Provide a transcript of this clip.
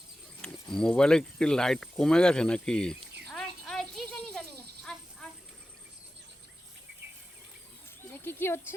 মোবাইলে কি লাইট কমে গেছে নাকি? আয় আয়, কি জানি জানি না, আয় আয়, দেখি কি হচ্ছে।